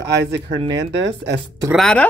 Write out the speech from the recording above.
Isaac Hernandez Estrada.